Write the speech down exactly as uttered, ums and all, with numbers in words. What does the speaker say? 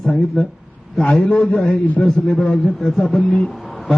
सांगितलं की I L O जे आहे, international labour organisation, त्याचा पण मी.